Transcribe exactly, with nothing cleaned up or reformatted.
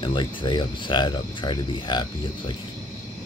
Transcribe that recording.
And like today I'm sad, I'm trying to be happy. It's like,